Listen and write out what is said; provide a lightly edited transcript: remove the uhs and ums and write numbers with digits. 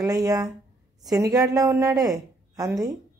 అయ్యా శనిగాడ్లా ఉన్నాడే అంది.